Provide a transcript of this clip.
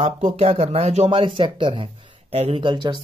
आपको क्या करना है, जो हमारे सेक्टर हैं, एग्रीकल्चर।